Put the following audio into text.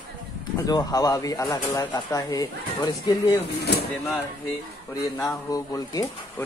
जो हवा भी अलग अलग आता है और इसके लिए भी बीमार है और ये ना हो बोल के। और।